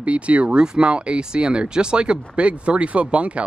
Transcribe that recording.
BTU roof mount AC in there, just like a big 30-foot bunkhouse.